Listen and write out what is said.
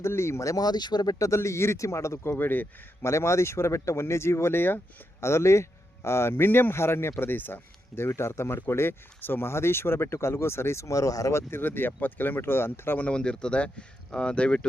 ಮಲೆಮಹದೇಶ್ವರ ಬೆಟ್ಟದಲ್ಲಿ ಈ ರೀತಿ ಮಾಡೋದಕ್ಕೆ ಹೋಗಬೇಡಿ. ಮಲೆಮಹದೇಶ್ವರ ಬೆಟ್ಟ ವನ್ಯಜೀವಿ ವಲಯ, ಅದರಲ್ಲಿ ಮಿಣ್ಯಂ ಅರಣ್ಯ ಪ್ರದೇಶ. ದಯವಿಟ್ಟು ಅರ್ಥ ಮಾಡ್ಕೊಳ್ಳಿ. ಸೊ ಮಹದೇಶ್ವರ ಬೆಟ್ಟಕ್ಕೆ ಅಲ್ಲಿಗೂ ಸರಿ ಸುಮಾರು 60ರಿಂದ 70 ಕಿಲೋಮೀಟ್ರ್ ಅಂತರವನ್ನು ಹೊಂದಿರ್ತದೆ. ದಯವಿಟ್ಟು.